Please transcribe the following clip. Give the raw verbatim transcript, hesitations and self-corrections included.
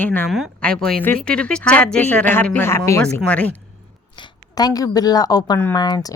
తినేసినాము, అయిపోయింది. Fifty rupees charge చేశారండి మరి మోమోస్ మరి. Thank you Birla Open Minds.